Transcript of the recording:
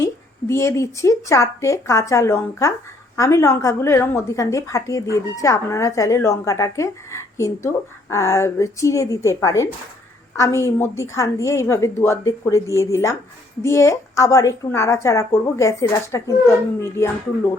দিয়ে দিচ্ছি 4টে কাঁচা লঙ্কা। আমি লঙ্কাগুলো এরকম মধ্যিখান দিয়ে ফাটিয়ে দিয়ে দিচ্ছি, আপনারা চাইলে লঙ্কাটাকে কিন্তু চিড়ে দিতে পারেন। আমি মধ্যিখান দিয়ে এইভাবে দুয়ার্ধেক করে দিয়ে দিলাম। দিয়ে আবার একটু নাড়াচাড়া করব। গ্যাসের আঁচটা কিন্তু আমি medium to low.